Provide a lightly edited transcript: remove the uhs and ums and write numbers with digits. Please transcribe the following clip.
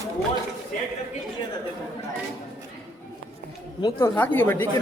હું તો થાકી ગયો ભાઈ, ટિકિટ.